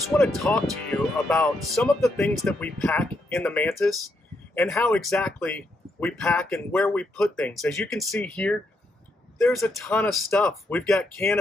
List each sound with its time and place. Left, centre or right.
0.4 s speech: centre